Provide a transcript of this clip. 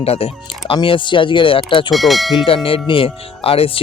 আমি এসেছি আজকের একটা ছোট ফিল্টার নেট নিয়ে, আর এসেছি।